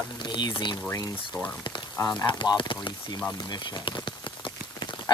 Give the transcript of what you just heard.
Amazing rainstorm at La Purisima Mission.